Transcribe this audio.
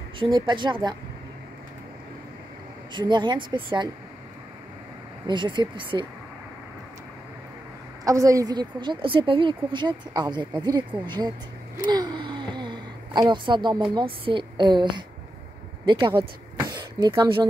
Je n'ai pas de jardin. Je n'ai rien de spécial. Mais je fais pousser. Ah, vous avez vu les courgettes? Vous n'avez pas vu les courgettes? Ah, vous n'avez pas vu les courgettes? Alors ça, normalement, c'est des carottes. Mais comme j'en